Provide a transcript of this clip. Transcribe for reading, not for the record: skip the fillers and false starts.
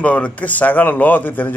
என்பவருக்கு சகல லோகத்துக்கு தெரிஞ்சு.